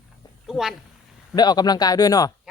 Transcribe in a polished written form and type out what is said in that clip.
ทุกวัน ได้ออกกำลังกายด้วยเนาะ